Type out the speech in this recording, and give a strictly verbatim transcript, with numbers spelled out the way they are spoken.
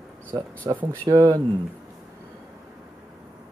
Ça, ça fonctionne.